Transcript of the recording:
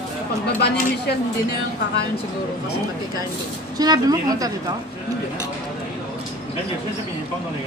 Pagbaba ni Michelle, hindi na yung kakain siguro kasi magkikain doon. Sinabi mo pumunta dito? 唔緊要，出邊幫到你。